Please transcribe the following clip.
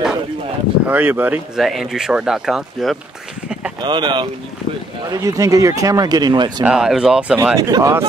How are you, buddy? Is that andrewshort.com? Yep. Oh, no. What did you think of your camera getting wet, Simon? It was awesome. Awesome.